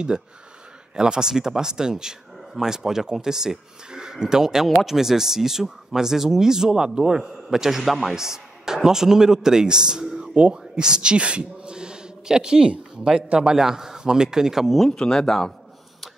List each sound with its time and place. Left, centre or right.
0.9 s a man's voice: centre
14.9 s speech: centre